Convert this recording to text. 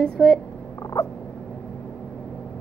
His foot.